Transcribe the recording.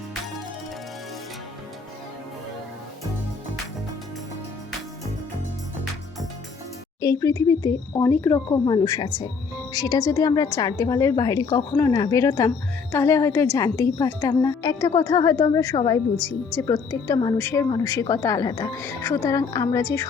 এই পৃথিবীতে অনেক রকম মানুষ আছে, সেটা যদি আমরা চার দেওয়ালের বাইরে কখনো না বেরোতাম তাহলে হয়তো জানতেই পারতাম না। একটা কথা হয়তো আমরা সবাই বুঝি যে প্রত্যেকটা মানুষের মানসিকতা আলাদা, সুতরাং আমরা যে